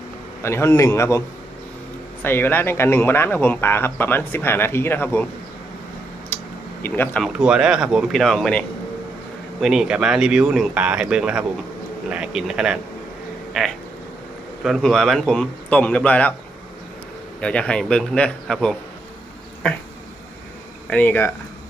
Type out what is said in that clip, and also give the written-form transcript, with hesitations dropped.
ตอนนี้เขาหนึ่งครับผม ใส่เวลาในการหนึ่งประมาณครับผมปลาครับประมาณ15นาทีนะครับผม กินกับตำบักทั่วเด้อครับผมพี่น้องมื้อนี้ก็มารีวิวหนึ่งปลาให้เบิ่งนะครับผมน่ากินขนาด อ่ะ ส่วนหัวมันผมต้มเรียบร้อยแล้ว เดี๋ยวจะให้เบิ่งเด้อครับผม อ่ะ อันนี้ก็